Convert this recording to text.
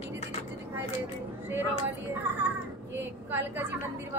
धीरे धीरे मुझे दिखाई दे रहे थे, शेरों वाली है ये कालका जी मंदिर।